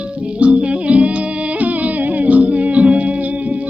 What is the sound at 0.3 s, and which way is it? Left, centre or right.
Music, right.